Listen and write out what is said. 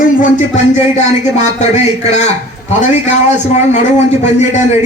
వంచి పనిచేయడానికి మాత్రమే ఇక్కడ పదవి కావాల్సిన వాళ్ళు నడుము వంచి పనిచేయడానికి.